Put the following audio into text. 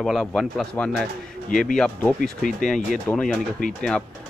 वाला 1+1 है। ये भी आप 2 पीस ख़रीदते हैं, ये दोनों यानी कि ख़रीदते हैं आप।